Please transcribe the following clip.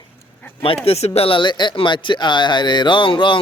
মারতেছে বেলালে, মারছে, আয় হায় রে, রং রং।